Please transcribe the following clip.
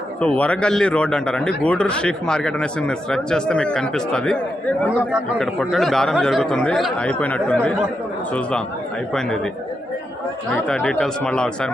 So వరగల్లి road అంటారండి. Gudur sheep market అనేసి మీరు సెర్చ్ చేస్తే మీకు కనిపిస్తుంది. ఇక్కడ పొట్టేళ్ళు బేరం జరుగుతుంది, అయిపోయినట్టుంది, చూద్దాం. అయిపోయింది ఇది. మిగతా డీటెయిల్స్ మళ్ళీ ఒకసారి.